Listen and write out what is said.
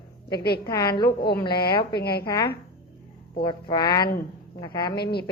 เด็กๆทานลูกอมแล้วเป็นไงคะ ปวดฟันนะคะ ไม่มี